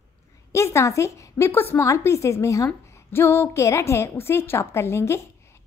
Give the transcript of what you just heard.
इस तरह से बिल्कुल स्मॉल पीसेस में हम जो कैरेट है उसे चॉप कर लेंगे।